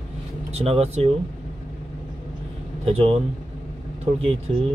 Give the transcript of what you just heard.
지나갔어요. 대전 톨게이트.